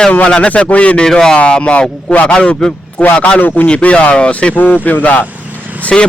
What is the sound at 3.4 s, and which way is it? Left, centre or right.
Speech, left.